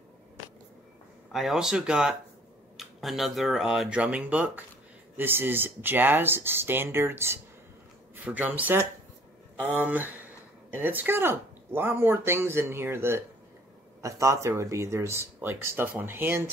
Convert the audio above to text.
I also got another drumming book. This is Jazz Standards for Drumset. And it's got a lot more things in here that I thought there would be. There's like stuff on hand